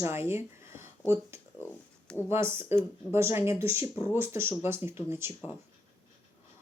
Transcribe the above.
От у вас бажання душі просто, щоб вас ніхто не чіпав.